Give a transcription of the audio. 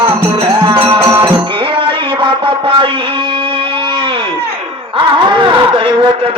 की आई बापा पायी दैवत.